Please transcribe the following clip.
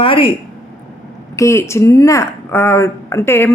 వారికి చిన్న అంటే.